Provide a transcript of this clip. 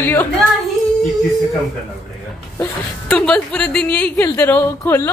लियो। नहीं। 21 से कम करना पड़ेगा। तुम बस पूरे दिन यही खेलते रहो, खोल लो।